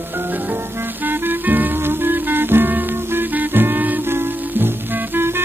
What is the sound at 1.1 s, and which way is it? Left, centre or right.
Music, right.